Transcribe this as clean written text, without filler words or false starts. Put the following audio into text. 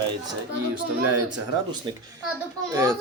І вставляється градусник. Та допомогою.